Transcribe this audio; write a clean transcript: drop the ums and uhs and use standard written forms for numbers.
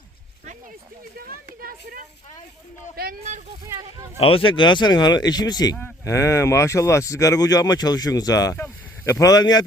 Anne üstümüzde var mı bir daha sıra? Ben bunları kokuya attım. Ama sen Galatasaray'ın hanım eşi misin? He maşallah, siz karı koca ama çalışıyorsunuz ha. E paralar niye?